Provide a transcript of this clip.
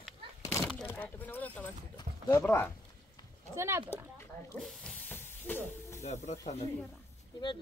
دبرا. سنبرا. دبرا تنه.